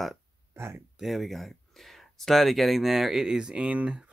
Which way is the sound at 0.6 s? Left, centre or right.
Right.